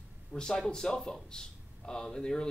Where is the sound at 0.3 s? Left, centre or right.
Centre.